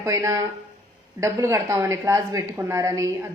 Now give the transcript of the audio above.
పోయినా డబ్బులు కడతామని క్లాజ్ పెట్టుకున్నారని.